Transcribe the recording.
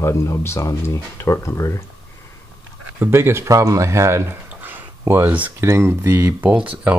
Nubs on the torque converter. The biggest problem I had was getting the bolts out.